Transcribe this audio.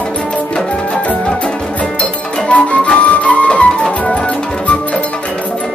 (no speech)